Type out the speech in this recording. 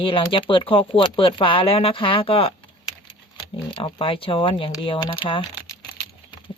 นี่หลังจากเปิดคอขวดเปิดฝาแล้วนะคะ ก็ นี่เอาปลายช้อนอย่างเดียวนะคะ